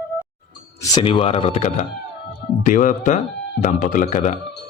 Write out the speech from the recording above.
శనివార వ్రత కథ, దేవదత్త దంపతుల కథ.